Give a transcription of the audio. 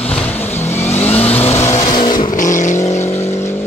(no speech)